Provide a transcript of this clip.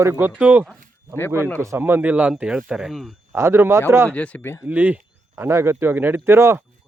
ಅವ್ರಿಗೆ ಗೊತ್ತು, ನಮಗೂ ಇದಕ್ಕೂ ಸಂಬಂಧ ಇಲ್ಲ ಅಂತ ಹೇಳ್ತಾರೆ. ಆದ್ರೂ ಮಾತ್ರ JCB ಇಲ್ಲಿ ಅನಗತ್ಯವಾಗಿ ನಡೀತಿರೋ.